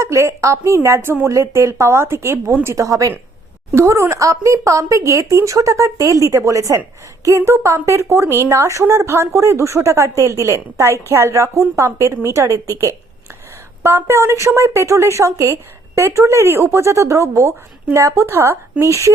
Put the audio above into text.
থাকলে আপনি ন্যায্য মূল্যের তেল পাওয়া থেকে বঞ্চিত হবেন। ধরুন আপনি পাম্পে গিয়ে 300 টাকার তেল দিতে বলেছেন, কিন্তু পাম্পের কর্মী না শোনার ভান করে 200 টাকার তেল দিলেন। তাই খেয়াল রাখুন পাম্পের মিটারের দিকে। পাম্পে অনেক সময় পেট্রোলের সঙ্গে পেট্রোলেরই উপজাত দ্রব্য ন্যাপথা মিশিয়ে।